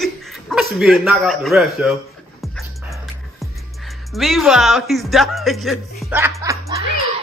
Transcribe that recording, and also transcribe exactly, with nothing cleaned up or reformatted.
I should be a knockout the ref, yo. Meanwhile, he's dying inside.